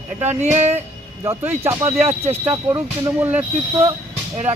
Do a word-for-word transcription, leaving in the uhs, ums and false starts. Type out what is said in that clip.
এটা নিয়ে যতই চাপা দেওয়ার চেষ্টা করুক তৃণমূল নেতৃত্ব, এরা।